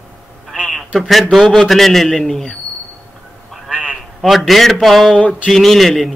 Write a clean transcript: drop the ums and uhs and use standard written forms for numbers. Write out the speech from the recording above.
तो फिर 2 बोतलें ले लेनी है और 1.5 पाव चीनी ले लेनी।